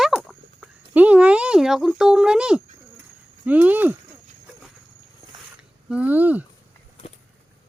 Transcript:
นี่ไงดอกตูมๆเลยนี่ นี่ นี่